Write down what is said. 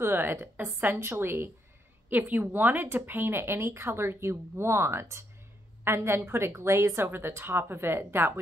Could essentially, if you wanted to paint it any color you want and then put a glaze over the top of it,